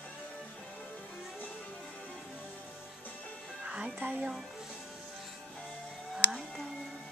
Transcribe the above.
Hi, Dale. Hi, Dale.